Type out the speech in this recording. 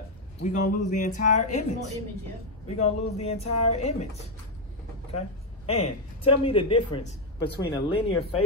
We're gonna lose the entire image. Image, yep. We're gonna lose the entire image. Okay? And tell me the difference between a linear phase.